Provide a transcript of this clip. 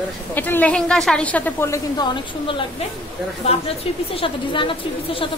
এটা লেহেঙ্গা শাড়ির সাথে পরলে কিন্তু অনেক সুন্দর লাগবে, বা আপনার থ্রি পিসের সাথে, ডিজাইনার থ্রি পিসের সাথে।